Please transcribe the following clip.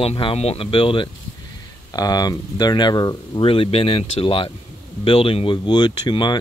Them how I'm wanting to build it. They're never really been into like building with wood too much.